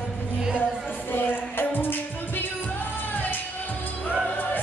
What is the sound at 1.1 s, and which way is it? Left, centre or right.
Music, left.